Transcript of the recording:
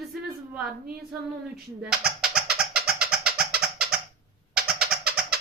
Dizimiz var Nisan'ın 13'ünde.